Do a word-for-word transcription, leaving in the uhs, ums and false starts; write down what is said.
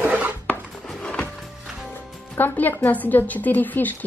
В комплект у нас идет четыре фишки.